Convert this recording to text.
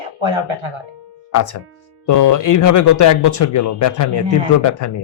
পরে আবার ব্যথা করে। আচ্ছা, তো এইভাবে গত এক বছর গেল ব্যথা নিয়ে, তীব্র ব্যথা নিয়ে।